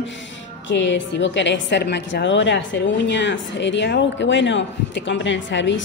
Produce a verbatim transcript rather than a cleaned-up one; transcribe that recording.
Que si vos querés ser maquilladora, hacer uñas, eh, digas, oh, qué bueno, te compren el servicio.